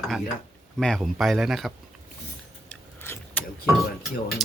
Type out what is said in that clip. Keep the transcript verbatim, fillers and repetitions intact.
ดีแล้ว แม่ผมไปแล้วนะครับ เดี๋ยวเคี่ยวกันเคี่ยวให้